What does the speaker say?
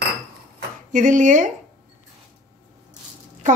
இதுலேயே.